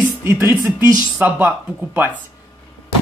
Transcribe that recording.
И 30 тысяч собак покупать.